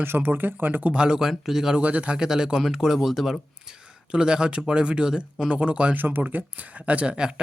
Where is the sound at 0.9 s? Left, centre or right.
Right.